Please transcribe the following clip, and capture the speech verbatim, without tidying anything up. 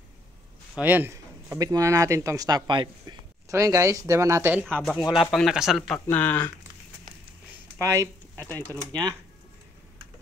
So ayan, kabit muna natin tong stock pipe. So ayan guys, demo natin habang wala pang nakasalpak na pipe. Ito yung tunog niya.